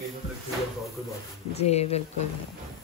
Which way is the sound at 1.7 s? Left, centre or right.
Left.